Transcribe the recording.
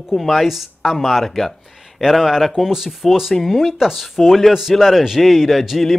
Mais amarga. Era como se fossem muitas folhas de laranjeira, de